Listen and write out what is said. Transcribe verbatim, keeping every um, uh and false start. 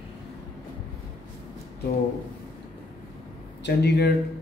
तो चंडीगढ़।